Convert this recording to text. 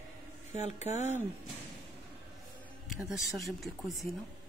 فيها ال calme. هذا الشرجم ديال الكوزينة.